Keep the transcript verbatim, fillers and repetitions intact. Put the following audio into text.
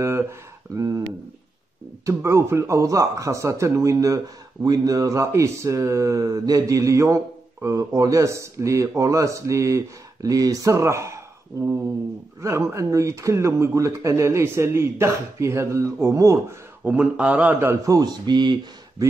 تبعوا في الأوضاع، خاصة وين وين رئيس نادي ليون أولاس لي أولاس لي لي صرح، ورغم انه يتكلم ويقول لك أنا ليس لي دخل في هذه الأمور، ومن أراد الفوز ب.